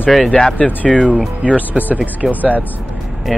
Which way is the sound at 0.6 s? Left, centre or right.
Left.